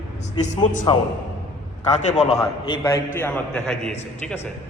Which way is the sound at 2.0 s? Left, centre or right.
Left.